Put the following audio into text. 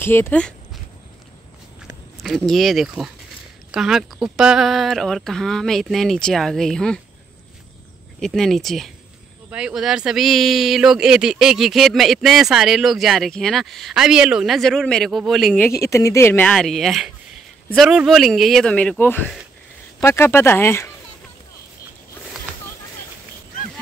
खेत। ये देखो कहाँ ऊपर और कहाँ मैं इतने नीचे आ गई हूँ, इतने नीचे। तो भाई उधर सभी लोग एक ही खेत में इतने सारे लोग जा रखे हैं ना। अब ये लोग ना ज़रूर मेरे को बोलेंगे कि इतनी देर में आ रही है, ज़रूर बोलेंगे, ये तो मेरे को पक्का पता है।